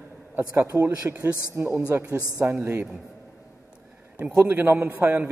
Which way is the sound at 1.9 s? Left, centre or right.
Right.